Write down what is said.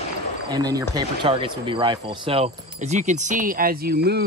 And then your paper targets will be rifle. So as you can see, as you move